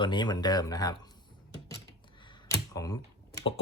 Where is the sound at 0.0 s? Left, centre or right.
Centre.